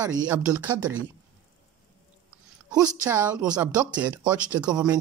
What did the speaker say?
Abdulkadri, whose child was abducted, urged the government